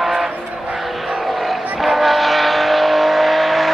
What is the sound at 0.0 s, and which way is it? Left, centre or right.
Vehicle, centre.